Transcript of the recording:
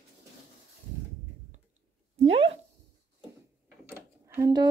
Yeah. Handle.